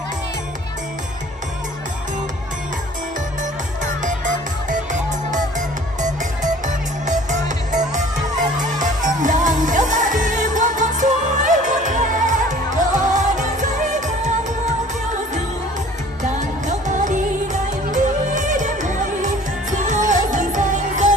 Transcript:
Đàn theo ta đi qua con suối con khe, qua đường giấy qua mưa phiêu rừng. Đàn theo ta đi đánh lý đêm nay giữa rừng xanh.